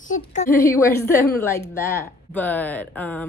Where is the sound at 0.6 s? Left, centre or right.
Centre.